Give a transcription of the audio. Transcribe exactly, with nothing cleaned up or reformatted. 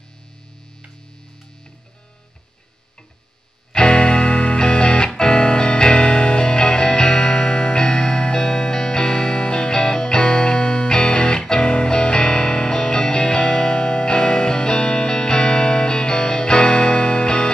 (no speech)